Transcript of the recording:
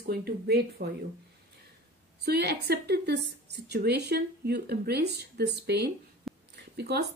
Going to wait for you. So you accepted this situation, you embraced this pain, because